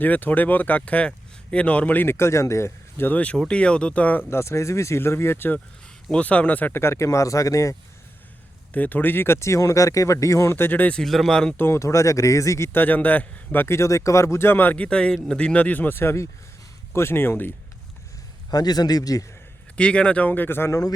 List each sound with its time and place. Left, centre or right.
0.0 s speech: left
3.1 s speech: centre
4.3 s speech: left
6.1 s speech: centre
6.8 s speech: left
8.7 s speech: left
11.0 s speech: centre
11.5 s speech: left
12.8 s speech: left
18.5 s a man's voice: left
19.7 s speech: centre; by 20.7 s left